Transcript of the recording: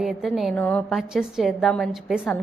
అయితే నేను పర్చేస్ చేద్దామని చెప్పేసి.